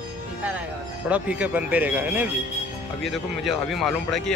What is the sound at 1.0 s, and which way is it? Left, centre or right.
Speech, centre.